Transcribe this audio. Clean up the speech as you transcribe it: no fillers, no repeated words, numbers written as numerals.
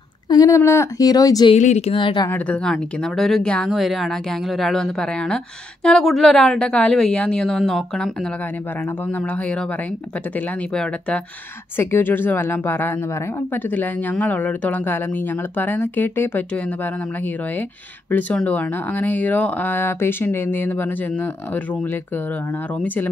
അങ്ങനെ നമ്മൾ ഹീറോ ജയിലിൽ ഇരിക്കുന്നതായിട്ടാണ് അടുത്തത് കാണിക്കുന്നത്. അവിടെ ഒരു ഗ്യാങ് വരികയാണ്. ആ ഗ്യാങ്ങിൽ ഒരാൾ വന്ന് പറയാണ്, ഞങ്ങളെ കൂട്ടിൽ ഒരാളുടെ കാല് വയ്യ, നീ ഒന്ന് വന്ന് നോക്കണം എന്നുള്ള കാര്യം പറയണം. അപ്പം നമ്മളെ ഹീറോ പറയും, പറ്റത്തില്ല, നീ പോയി അവിടുത്തെ സെക്യൂരിറ്റീസ് വല്ലതും പറ എന്ന് പറയും. അപ്പം പറ്റത്തില്ല, ഞങ്ങളുള്ളിടത്തോളം കാലം നീ ഞങ്ങൾ പറയുന്നത് കേട്ടേ പറ്റൂ എന്ന് പറഞ്ഞ് നമ്മളെ ഹീറോയെ വിളിച്ചുകൊണ്ട് പോവാണ്. അങ്ങനെ ഹീറോ പേഷ്യന്റ് എന്ത് ചെയ്യുമെന്ന് പറഞ്ഞ് ചെന്ന് ഒരു റൂമിലേക്ക് കയറുകയാണ്. ആ റൂമിൽ ചെല്ലുമ്പോൾ